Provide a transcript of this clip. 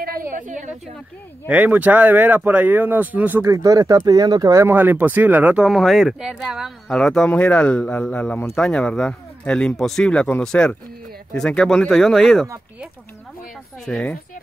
Ey, muchacha, de veras, por ahí un suscriptor está pidiendo que vayamos al Imposible. Al rato vamos a ir. De verdad, vamos. Al rato vamos a ir a la montaña, ¿verdad? El Imposible a conocer. Dicen que es bonito, yo no he ido. Sí.